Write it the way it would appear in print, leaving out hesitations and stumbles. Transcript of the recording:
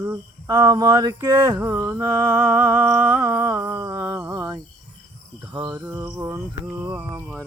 আমার কেহ নাই, ধরো বন্ধু আমার।